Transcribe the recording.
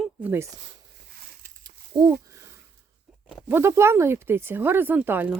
Вниз. У водоплавної птиці горизонтально.